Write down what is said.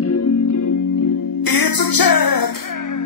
It's a check.